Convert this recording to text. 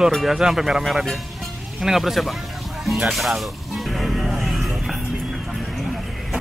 Luar biasa sampai merah-merah dia. Ini nggak pedes ya, Pak? Nggak terlalu.